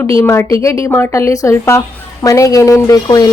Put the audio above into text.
ಡಿಮಾರ್ಟಿಗೆ. ಡಿಮಾರ್ಟಲ್ಲಿ ಸ್ವಲ್ಪ ಮನೆಗೆ ಏನೇನು ಬೇಕೋ ಎಲ್ಲ.